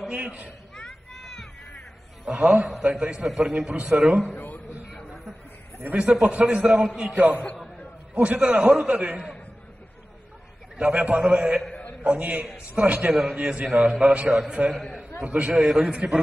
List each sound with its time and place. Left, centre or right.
0.1 s a man's voice: right
0.7 s a sound: centre
2.2 s a man's voice: right
5.9 s a man's voice: right
8.1 s a man's voice: right
10.8 s a man's voice: right
13.1 s a man's voice: centre
13.4 s a man's voice: right